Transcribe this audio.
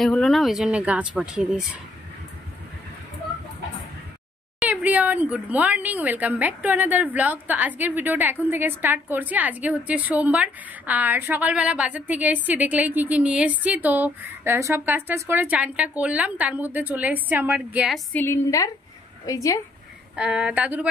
হলো না, ওই জন্য গাছ পাঠিয়ে দিয়েছে। Everyone, good morning, welcome back to another vlog. তো আজকের ভিডিওটা এখন থেকে স্টার্ট করছি। আজকে হচ্ছে সোমবার, আর সকালবেলা বাজার থেকে এসেছি, দেখলেই কি কি নিয়ে এসেছি। তো সব কাজ টাজ করে চানটা করলাম, তার মধ্যে চলে এসেছে আমার গ্যাস সিলিন্ডার। ওই যে দাদুর।